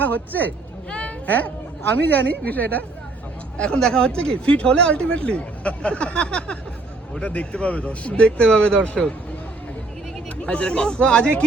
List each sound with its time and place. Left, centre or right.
0.0 s speech: left
0.9 s a sound: left
1.3 s speech: left
3.8 s speech: centre
10.4 s speech: left